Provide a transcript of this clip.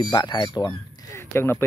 បាកថែទាំអញ្ចឹងនៅពេល។